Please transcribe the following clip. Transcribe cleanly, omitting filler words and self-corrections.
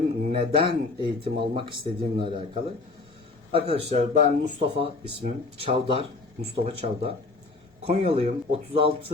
Neden eğitim almak istediğimle alakalı. Arkadaşlar, ben Mustafa ismim, Çavdar, Mustafa Çavdar. Konyalıyım. 36.